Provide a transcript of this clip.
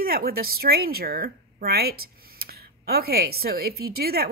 That with a stranger, right? Okay, so if you do that